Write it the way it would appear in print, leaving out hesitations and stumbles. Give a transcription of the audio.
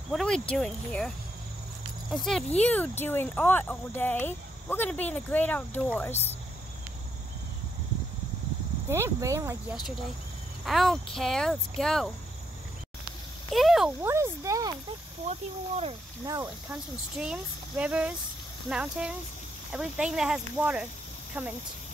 What are we doing here? Instead of you doing art all day, we're gonna be in the great outdoors. Didn't it rain like yesterday? I don't care, let's go. Ew, what is that? Is that poor people water? No, it comes from streams, rivers, mountains, everything that has water coming.